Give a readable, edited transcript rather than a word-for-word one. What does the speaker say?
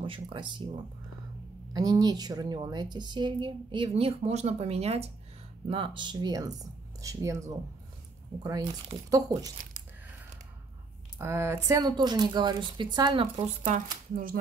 Очень красивым. Они не черненые, эти серьги. И в них можно поменять на швензу украинскую. Кто хочет. Цену тоже не говорю специально, просто нужно.